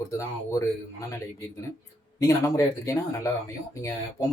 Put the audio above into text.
பொறுத்து தான் ஒவ்வொரு மனநிலை எப்படி இருக்குன்னு. நீங்கள் நல்ல முறையாக எடுத்துக்கிட்டீங்கன்னா நல்லா அமையும். நீங்கள் போகும்போது.